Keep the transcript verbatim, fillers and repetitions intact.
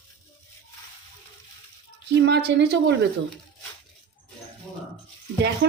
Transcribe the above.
কি মাছ এনেছো বলবে তো? দেখো।